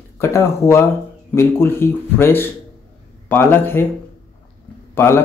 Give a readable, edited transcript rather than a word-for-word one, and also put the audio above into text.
कटा हुआ बिल्कुल ही फ्रेश पालक है। पालक।